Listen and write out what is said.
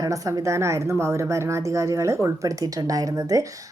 സംവിധാനമായിരുന്നു മൗര്യ ഭരണാധികാരികൾ ഉൾപ്പെടുത്തിയിട്ടുണ്ടായിരുന്നത്.